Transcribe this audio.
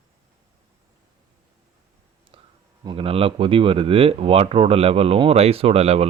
நமக்கு நல்லா கொதி வருது. வாட்டரோட லெவலும் ரைஸோட லெவலும்.